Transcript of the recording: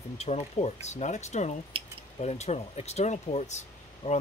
Internal ports, not external, but internal. External ports are on.